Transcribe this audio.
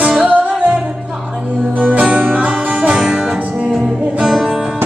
Cover every part of you with my fingertips.